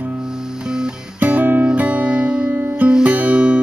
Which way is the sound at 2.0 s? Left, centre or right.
Centre.